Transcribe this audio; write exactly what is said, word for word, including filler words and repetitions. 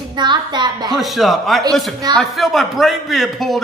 Not that bad. Hush up. I listen, not I feel my brain being pulled.